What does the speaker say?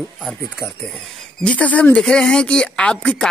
अर्पित करते हैं। जिस तरह से हम देख रहे हैं कि आपकी।